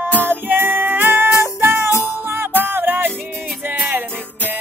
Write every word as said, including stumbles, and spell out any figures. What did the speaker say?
Въезда умопомрачительных.